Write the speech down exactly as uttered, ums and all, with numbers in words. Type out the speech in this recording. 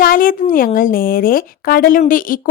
ചാലിയത്ത് നിന്ന് ഞങ്ങൾ നേരെ കടലുണ്ടി.